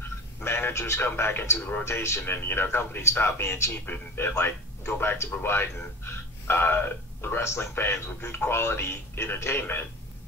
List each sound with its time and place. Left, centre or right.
0.4 s speech: left